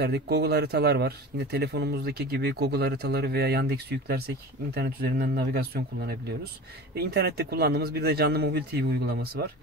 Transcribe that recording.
Google haritalar var. Yine telefonumuzdaki gibi Google haritaları veya Yandex'i yüklersek internet üzerinden navigasyon kullanabiliyoruz. Ve internette kullandığımız bir de canlı mobil TV uygulaması var.